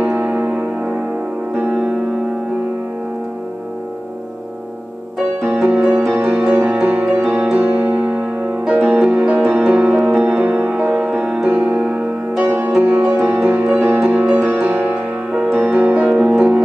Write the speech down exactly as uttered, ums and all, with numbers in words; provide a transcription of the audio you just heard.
(no speech)